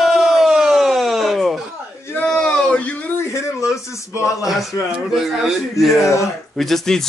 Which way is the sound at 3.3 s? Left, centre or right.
Left.